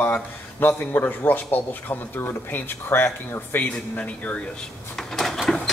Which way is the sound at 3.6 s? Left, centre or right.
Centre.